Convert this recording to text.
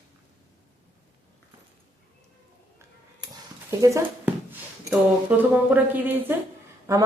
ঠিক আছে, তো প্রথম অঙ্কটা কি দিয়েছে?